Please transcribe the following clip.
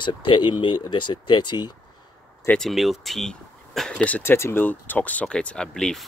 There's a 30 mil T, there's a 30 mil Torx socket, I believe.